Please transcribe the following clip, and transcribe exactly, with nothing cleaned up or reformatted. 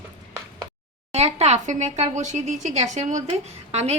একটা আফে মেকার বসিয়ে দিয়েছি গ্যাসের মধ্যে। আমি।